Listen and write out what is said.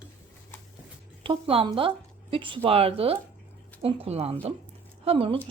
Toplamda 3 su bardağı un kullandım. Hamurumuz bu.